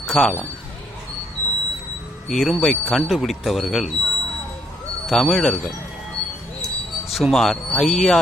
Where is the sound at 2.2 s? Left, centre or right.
Centre.